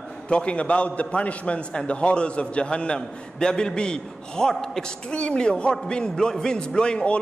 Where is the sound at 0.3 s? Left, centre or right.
Left.